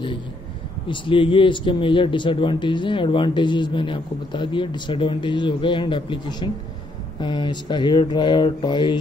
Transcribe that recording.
जाएगी। इसलिए ये इसके मेजर डिसएडवांटेजेस हैं। एडवांटेजेस मैंने आपको बता दिया, डिसएडवांटेजेस हो गए एंड एप्लीकेशन इसका hair dryer, toys.